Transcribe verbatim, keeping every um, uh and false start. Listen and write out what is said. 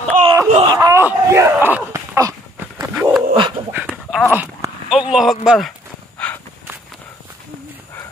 Ah, ah, ah, ah, Allah Akbar.